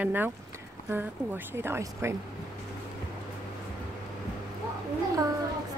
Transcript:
Now. Oh, I'll show you the ice cream.